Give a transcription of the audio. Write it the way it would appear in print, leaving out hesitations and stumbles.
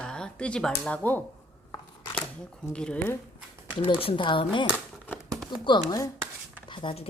뜨지 말라고 이렇게 공기를 눌러준 다음에 뚜껑을 닫아주겠습니다.